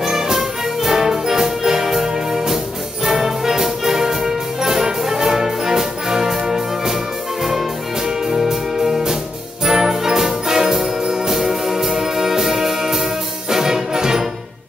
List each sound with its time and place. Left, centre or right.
0.0 s music: centre
8.3 s music: centre
9.7 s jingle bell: centre
13.5 s music: centre